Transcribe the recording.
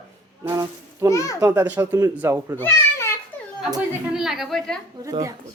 না না, তোমার তাদের সাথে তুমি যাও, উপরে যাও। আপু, যেখানে লাগাবো এটা। তো।